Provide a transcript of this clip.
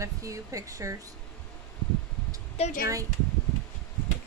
A few pictures. Night.